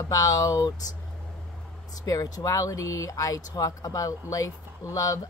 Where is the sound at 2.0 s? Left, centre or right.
Left.